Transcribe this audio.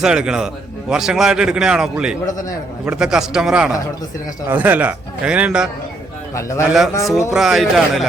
എടുക്കണത് വർഷങ്ങളായിട്ട് എടുക്കണയാണോ പുള്ളി? ഇവിടെ തന്നെ. ഇവിടുത്തെ കസ്റ്റമറാണ്. അതല്ല, എങ്ങനെയുണ്ട്? നല്ല സൂപ്പർ ആയിട്ടാണ്.